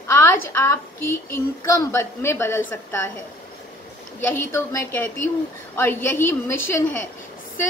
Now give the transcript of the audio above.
आज आपकी इनकम में बदल सकता है। यही तो मैं कहती हूँ और यही मिशन है।